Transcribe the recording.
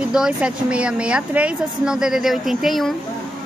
27663, ou se não DDD 81.